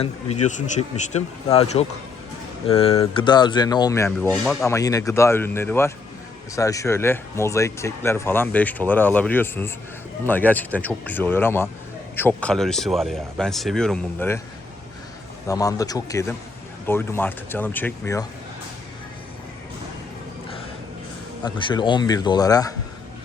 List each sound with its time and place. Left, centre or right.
0.0 s speech: centre
15.4 s speech: centre
21.4 s speech: centre